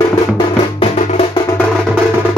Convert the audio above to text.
(no speech)